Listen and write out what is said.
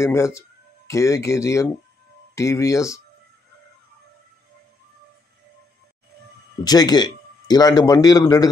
MH, KAKGN, TVS, JK ఇలాంటి మండీలకు నేడు.